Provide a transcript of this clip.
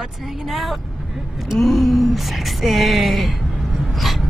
Hanging out. Sexy.